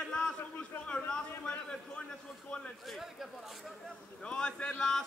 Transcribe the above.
Last one was going, or last one went to point, this one's going Lynch. No, I said last.